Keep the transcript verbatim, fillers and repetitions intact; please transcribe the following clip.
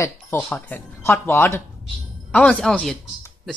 For hothead. Hot rod. I want to see. I want to see it.